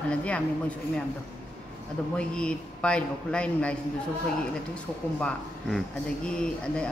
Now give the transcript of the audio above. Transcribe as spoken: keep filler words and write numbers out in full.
ꯐꯅꯗꯤ ꯌꯥꯝꯃꯤ ꯃꯣꯏ ꯁꯣꯛꯏ ꯃꯌꯥꯝꯗꯣ꯫ ꯑꯗꯣ ꯃꯣꯏꯒꯤ ꯄꯥꯏꯔꯤꯕ ꯈꯨꯠꯂꯥꯏ ꯅꯨꯡꯂꯥꯏꯁꯤꯡꯗꯨꯁꯨ ꯑꯩꯈꯣꯏꯒꯤ ꯏꯂꯦꯛꯇ꯭ꯔꯤꯛ ꯁꯣꯛꯀꯨꯝꯕ, ꯑꯗꯒꯤ ꯑꯗꯩ꯫